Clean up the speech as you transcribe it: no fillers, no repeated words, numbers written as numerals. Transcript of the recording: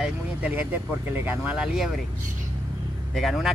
Es muy inteligente porque le ganó a la liebre. Le ganó una